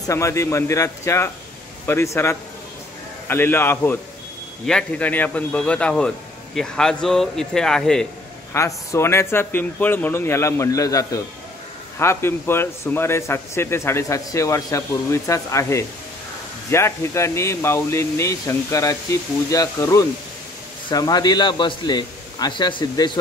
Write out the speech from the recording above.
समाधी मंदिराच्या परिसरात आलेलो आहोत. या ठिकाणी आपण बघत आहोत की हा जो इथे आहे हा सोन्याचा पिंपळ म्हणून याला म्हणलं जातं. हा पिंपळ सुमारे 700 ते 750 वर्षापूर्वीचाच आहे. ज्या ठिकाणी माऊलींनी शंकराची पूजा करून समाधीला बसले अशा सिद्धेश्वर.